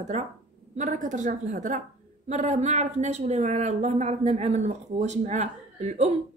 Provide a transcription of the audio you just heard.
الهضرة، مرة كترجع في الهضرة، مرة ما عرفناش ولا والله ما عرفنا مع من نوقفوا، واش مع الام.